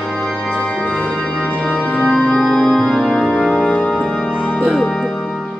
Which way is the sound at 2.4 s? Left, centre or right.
Centre.